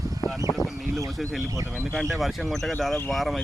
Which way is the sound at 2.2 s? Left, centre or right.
Centre.